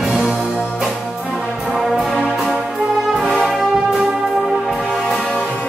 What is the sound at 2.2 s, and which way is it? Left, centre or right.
Music, centre.